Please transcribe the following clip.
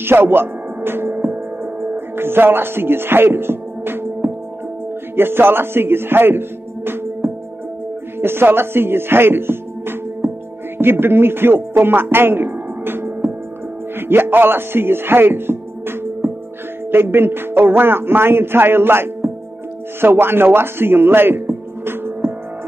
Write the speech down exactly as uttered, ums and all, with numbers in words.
Show up. Cause all I see is haters. Yes, all I see is haters. Yes, all I see is haters. Giving me fuel for my anger. Yeah, all I see is haters. They've been around my entire life, so I know I see them later.